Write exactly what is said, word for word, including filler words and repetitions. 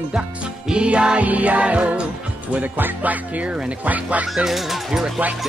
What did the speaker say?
Ducks, E I E I O. With a quack quack here and a quack quack there, here a quack.